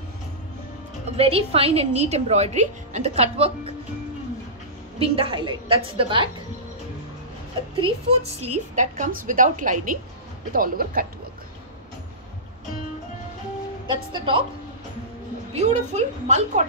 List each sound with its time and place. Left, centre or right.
1.0 s a woman's voice: right
4.9 s a woman's voice: right
7.7 s a woman's voice: right
13.8 s a woman's voice: right
15.5 s a woman's voice: right